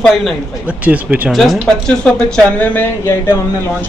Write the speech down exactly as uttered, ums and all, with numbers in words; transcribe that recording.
Five nine five. पच्चीस पचानवे। Just पच्चीस सौ पचानवे में ये आइटम हमने लॉन्च।